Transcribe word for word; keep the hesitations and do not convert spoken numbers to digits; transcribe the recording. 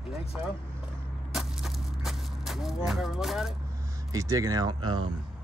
You think so? You wanna walk over and look at it? He's digging out um,